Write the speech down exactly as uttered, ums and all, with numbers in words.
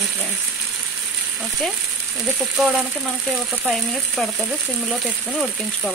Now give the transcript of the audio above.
Friends. Okay, ఇది cook అవడానికి మనకి ఒక ఫైవ్ మినిట్స్ పడుతుంది. సిమ్లో పెట్టుకుని ఉడికించుకోవాలి.